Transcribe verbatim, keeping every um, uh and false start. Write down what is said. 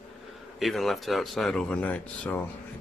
I even left it outside overnight, so.